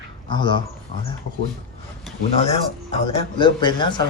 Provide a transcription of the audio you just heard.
เอาเหรอ เอาแล้วขอบคุณ คุณเอาแล้ว เอาแล้ว เริ่มเป็นแล้วส